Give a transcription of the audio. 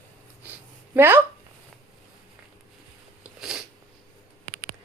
ম্যাও।